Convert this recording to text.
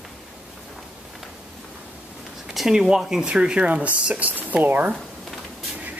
So continue walking through here on the 6th floor.